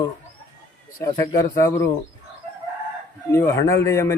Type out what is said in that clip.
ಶಾಸಕರು ಸಾಹೇಬರು, ನೀವು ಹಣ ಇಲ್ಲದೆ MLA.